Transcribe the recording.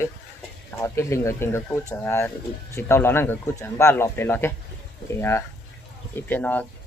Họ tiết linh người thì người cũ trở chỉ tao lo là người cũ trở ba lọ về lọ thế thì ít nó.